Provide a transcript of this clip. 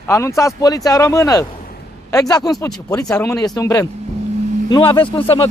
Anunțați poliția română. Exact cum spun, poliția română este un brand. Nu aveți cum să mă